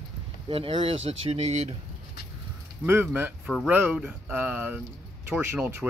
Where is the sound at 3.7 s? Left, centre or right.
Centre.